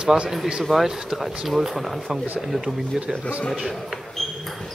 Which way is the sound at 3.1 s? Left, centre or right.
Centre.